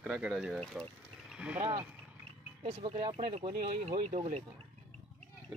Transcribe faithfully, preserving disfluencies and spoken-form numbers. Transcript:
बकरा केड़ा जेड़ा क्रॉस? बकरा इस बकरे अपने तो कोई नहीं होई होई दोगले तो।